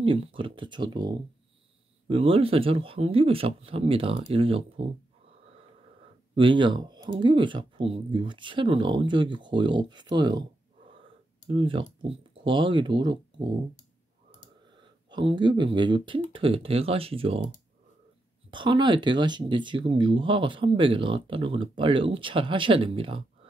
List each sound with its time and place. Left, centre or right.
0.0 s speech: right
6.3 s speech: right
11.4 s speech: right
14.8 s speech: centre
18.5 s speech: right